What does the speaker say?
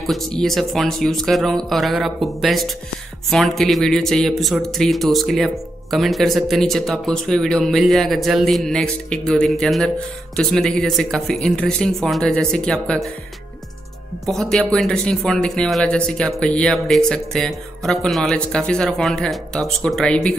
कुछ ये सब फॉन्ट्स यूज़ कर रहा हूँ। और अगर आपको बेस्ट फॉन्ट के लिए वीडियो चाहिए एपिसोड 3, तो उसके लिए आप कमेंट कर सकते हैं नीचे, तो आपको उस पर वीडियो मिल जाएगा जल्दी नेक्स्ट 1-2 दिन के अंदर। तो इसमें देखिए जैसे काफ़ी इंटरेस्टिंग फॉन्ट है, जैसे कि आपका बहुत ही आपको इंटरेस्टिंग फॉन्ट दिखने वाला है, जैसे कि आपका ये आप देख सकते हैं। और आपको नॉलेज काफ़ी सारा फॉन्ट है तो आप उसको ट्राई भी।